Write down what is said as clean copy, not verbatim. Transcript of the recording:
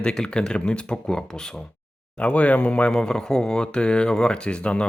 Декілька дрібниць по корпусу. Але ми маємо враховувати вартість даного.